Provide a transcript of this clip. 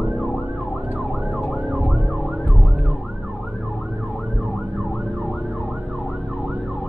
(no speech)